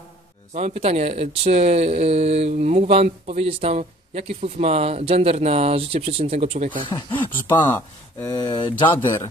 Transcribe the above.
Mamy pytanie, czy mógł pan powiedzieć nam, jaki wpływ ma gender na życie przeciętnego człowieka? Proszę pana, Jader.